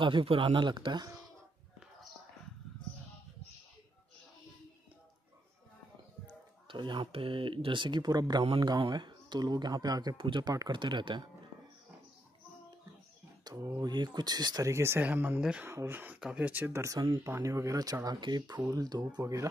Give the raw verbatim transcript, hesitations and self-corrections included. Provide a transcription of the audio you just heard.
काफ़ी पुराना लगता है। तो यहाँ पे जैसे कि पूरा ब्राह्मण गांव है तो लोग यहाँ पे आके पूजा पाठ करते रहते हैं। तो ये कुछ इस तरीके से है मंदिर और काफ़ी अच्छे दर्शन, पानी वगैरह चढ़ा के फूल धूप वगैरह।